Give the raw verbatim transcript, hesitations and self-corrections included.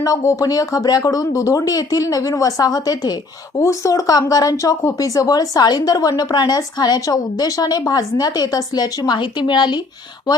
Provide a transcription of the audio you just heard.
गोपनीय खबऱ्याकडून दुधोंडी येथील नवीन वसाहत येथे ऊसतोड कामगारांच्या खोपीजवळ साळिंदर वन्य प्राण्यास खाण्याच्या उद्देशाने भाजण्यात येत असल्याची माहिती मिळाली. वन.